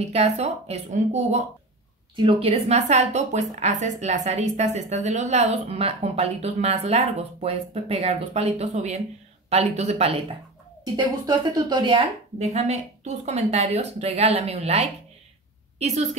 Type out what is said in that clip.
Mi caso es un cubo. Si lo quieres más alto, pues haces las aristas estas de los lados con palitos más largos. Puedes pegar dos palitos o bien palitos de paleta. Si te gustó este tutorial, déjame tus comentarios, regálame un like y suscríbete.